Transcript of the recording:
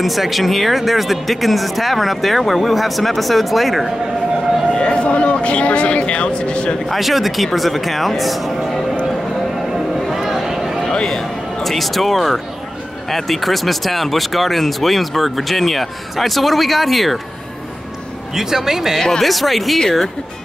Section here. There's the Dickens' Tavern up there where we will have some episodes later. Yeah. Funnel Keepers of Accounts. Did you show the I showed the Keepers of Accounts. Oh yeah. Taste tour at the Christmastown, Busch Gardens, Williamsburg, Virginia. All right, so what do we got here? You tell me, man. Well, this right here